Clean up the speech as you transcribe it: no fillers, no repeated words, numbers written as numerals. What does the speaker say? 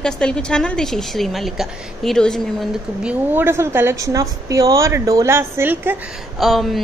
Telugu channel. This is Sri Mallika. ఈరోజు మీ ముందుకు beautiful collection of pure dola silk.